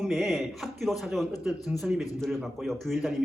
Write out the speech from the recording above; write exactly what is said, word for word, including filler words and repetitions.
학교로 찾아온 어떤 전도사님의 전도를 받고요. 교회를 다니면서.